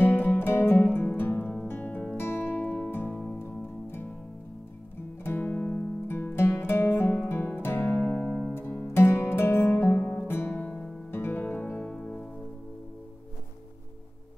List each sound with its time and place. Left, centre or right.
0.0 s music: left
1.7 s music: left
2.1 s music: left
5.2 s music: left
6.0 s music: left
7.8 s music: left
8.5 s music: left
10.6 s music: left
11.8 s music: centre